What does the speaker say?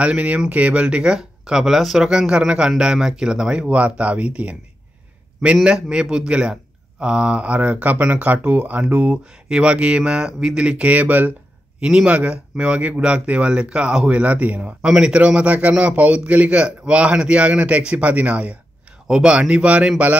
Aluminium cable ටික කපලා සොරකම් කරන කණ්ඩායමක් කියලා තමයි වාර්තා වී තියෙන්නේ. මෙන්න මේ පුද්ගලයන් අර කපන කටු, අඬු, ඒ වගේම විදුලි කේබල්, ඉනිමග මේ වගේ ගොඩාක් දේවල් එක්ක අහු වෙලා තියෙනවා. මම නිතරම මතක් කරනවා පෞද්ගලික වාහන තියාගෙන ටැක්සි පදින අය. ඔබ අනිවාර්යෙන් බලා